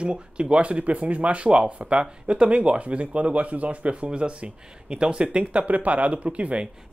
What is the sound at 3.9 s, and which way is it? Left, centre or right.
Speech, right.